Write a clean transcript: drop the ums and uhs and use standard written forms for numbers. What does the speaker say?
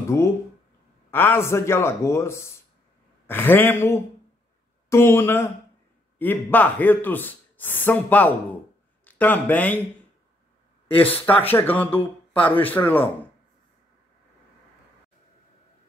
Asa de Alagoas, Remo, Tuna e Barretos, São Paulo. Também está chegando para o Estrelão.